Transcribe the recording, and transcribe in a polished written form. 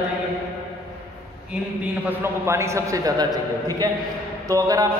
चाहिए, इन तीन फसलों को पानी सबसे ज़्यादा चाहिए, ठीक है। तो अगर आप